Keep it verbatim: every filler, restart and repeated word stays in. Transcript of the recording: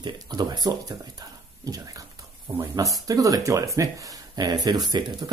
てアドバイスをいただいたらいいんじゃないかと思います。ということで今日はですね、えー、セルフ整体とか